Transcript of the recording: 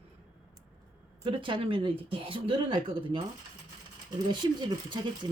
그렇지 않으면 이제 계속 늘어날 거거든요. 우리가 심지를 부착했지만.